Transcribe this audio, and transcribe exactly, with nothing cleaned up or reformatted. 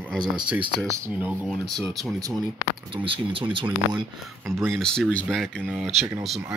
Azah's Taste Test, you know, going into twenty twenty, excuse me, twenty twenty-one. I'm bringing the series back and uh, checking out some